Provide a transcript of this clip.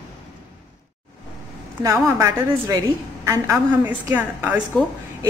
Now our batter is ready and अब हम इसको